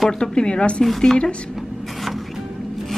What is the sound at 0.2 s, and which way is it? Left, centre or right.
Speech, left.